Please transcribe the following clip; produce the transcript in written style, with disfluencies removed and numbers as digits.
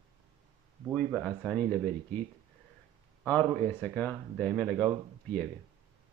بۆی بە ئاسانی لەبەری کەیت. R و S ەکە دایمە لەگەڵ P ئەبێ.